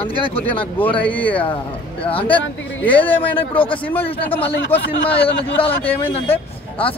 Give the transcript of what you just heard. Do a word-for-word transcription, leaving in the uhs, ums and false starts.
అందుకనే కొద్దిగా నాకు బోర్ అయ్యి, అంటే ఏదేమైనా ఇప్పుడు ఒక సినిమా చూసినాక మళ్ళీ ఇంకో సినిమా ఏదైనా చూడాలంటే ఏమైందంటే ఆ.